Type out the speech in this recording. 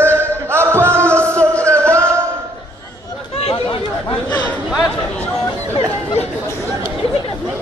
А пан Листокрива.